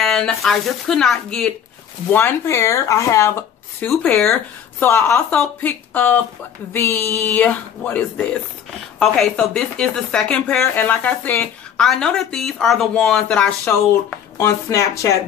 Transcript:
And I just could not get one pair. I have two pair. So I also picked up the, what is this? Okay, so this is the second pair. And like I said, I know that these are the ones that I showed on Snapchat.